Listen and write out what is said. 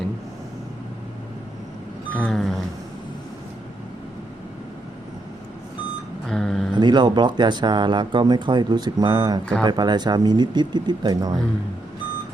อ่า อันนี้เราบล็อกยาชาแล้วก็ไม่ค่อยรู้สึกมาก ครับ ก็ไปปลายชามีนิดนิดนิดนิดหน่อยหน่อย อืม